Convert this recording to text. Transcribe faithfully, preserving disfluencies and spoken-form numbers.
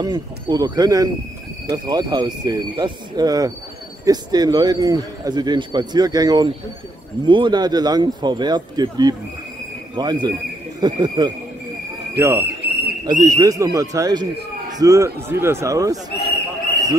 Oder können das Rathaus sehen. Das äh, ist den Leuten, also den Spaziergängern, monatelang verwehrt geblieben. Wahnsinn. Ja, also ich will es nochmal zeigen. So sieht das aus. So.